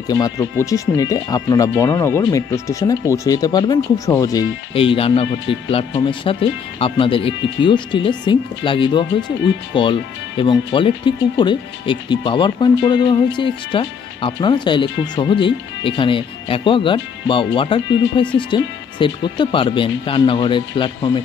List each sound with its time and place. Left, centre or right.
0.1 s speech: centre